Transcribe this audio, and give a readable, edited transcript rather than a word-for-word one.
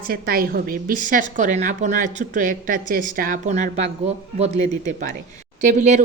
তাই হবে। বিশ্বাস করেন, আপনার ছোট্ট একটা চেষ্টা আপনার ভাগ্য বদলে দিতে পারে। টেবিলের।